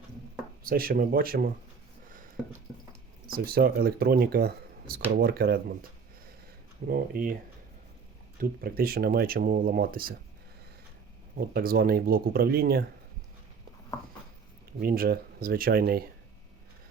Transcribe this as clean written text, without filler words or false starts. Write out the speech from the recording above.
Все, що ми бачимо, це вся електроніка скороварки Redmond. Ну і тут практично немає чому ламатися. От так званий блок управління. Він же звичайний.